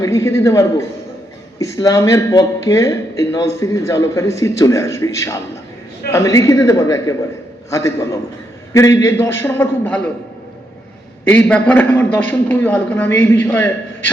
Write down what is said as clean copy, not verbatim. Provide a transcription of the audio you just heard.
লিখে দিতে পারবো, ইসলামের পক্ষে এই নলছিটির ঝালকাঠি সিট চলে আসবে ইনশাআল্লাহ। আমি লিখে দিতে পারবো একেবারে হাতে কলম। কিন্তু এই দর্শন আমার খুব ভালো, এই ব্যাপারে আমার দর্শন খুবই ভালো, কারণ আমি এই বিষয়ে।